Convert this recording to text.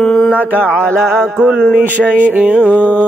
على كل شيء.